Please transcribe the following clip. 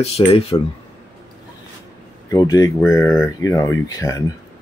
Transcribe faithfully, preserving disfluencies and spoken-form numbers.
Safe and go dig where, you know, you can.